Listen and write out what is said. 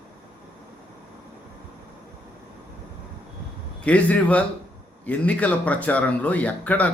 కేజ్రీవాల్ ఎన్నికల ప్రచారంలో ఎక్కడా